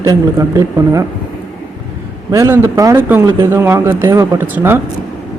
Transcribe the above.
எங்களுக்கு அப்டேட் பண்ணுங்கள். மேலும் இந்த ப்ராடக்ட் உங்களுக்கு எதுவும் வாங்க தேவைப்பட்டுச்சுன்னா.